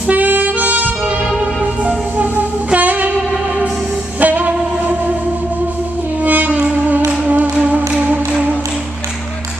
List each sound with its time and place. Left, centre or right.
0.1 s saxophone: right
2.7 s music: right
4.2 s music: right
6.2 s music: right